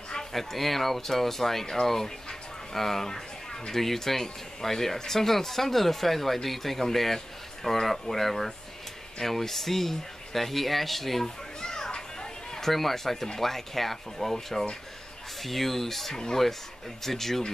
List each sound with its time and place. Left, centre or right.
0.3 s speech: centre
11.2 s children playing: left
12.5 s speech: centre